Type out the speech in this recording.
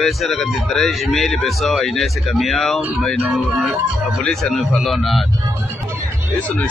Cerca de 3 mil pessoas nesse caminhão, mas a polícia não falou nada. Isso nos